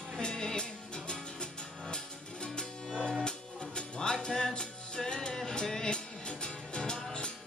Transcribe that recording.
Why can't you say what you